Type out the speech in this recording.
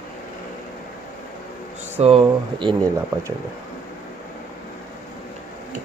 So, inilah bajunya.